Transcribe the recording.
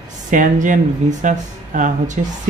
Shenzhen visa হচ্ছে।